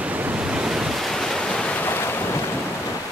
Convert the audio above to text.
(no speech)